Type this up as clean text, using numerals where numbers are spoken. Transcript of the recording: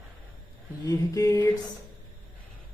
ये है गेट्स।